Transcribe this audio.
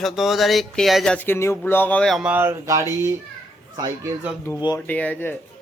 17 তারিখ, ঠিক আছে। আজকে নিউ ব্লগ হবে, আমার গাড়ি সাইকেল সব ধুবো, ঠিক আছে।